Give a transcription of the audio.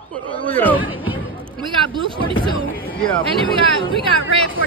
Look at We got blue 42. Yeah. And then we got red 42.